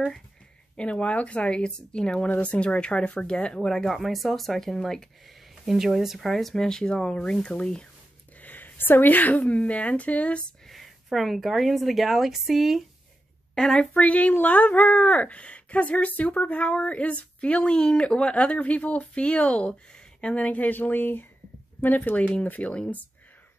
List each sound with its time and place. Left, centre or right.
0.7 s speech: left
3.6 s speech: centre
5.7 s speech: centre
8.4 s a woman's voice: left
10.7 s a woman's voice: centre
13.6 s speech: centre; by 22.3 s left
22.3 s speech: left